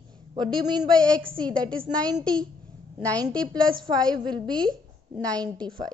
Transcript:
What do you mean by XC? That is 90. 90 plus 5 will be 95.